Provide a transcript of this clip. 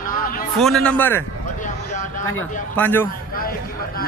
Phone number? پنهنجو.